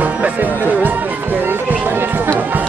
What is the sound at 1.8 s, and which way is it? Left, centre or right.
Run, right.